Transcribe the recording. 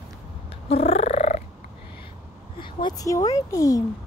What's your name?